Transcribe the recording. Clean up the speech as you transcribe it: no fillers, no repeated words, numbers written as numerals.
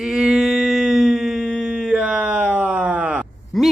Dia!